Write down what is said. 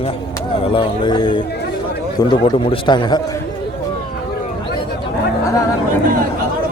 அதெல்லாம் வந்து துண்டு போட்டு முடிச்சிட்டாங்க.